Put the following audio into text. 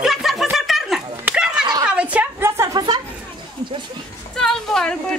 लसर फसर कर ना, कर ना देखाबै छै लसर फसर। चल बुआ।